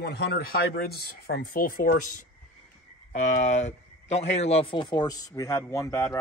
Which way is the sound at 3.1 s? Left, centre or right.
Left.